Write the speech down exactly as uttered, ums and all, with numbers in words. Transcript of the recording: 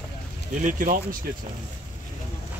Ellik ikkidan oltmishgacha.